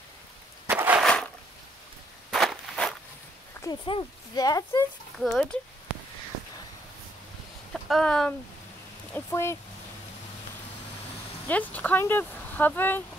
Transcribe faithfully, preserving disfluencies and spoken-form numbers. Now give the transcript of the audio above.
Okay, I think that is good. Um, if we just kind of hover.